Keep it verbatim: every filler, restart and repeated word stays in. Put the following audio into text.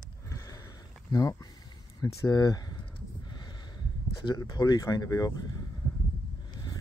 No, it's a, it's a little pulley kind of yoke.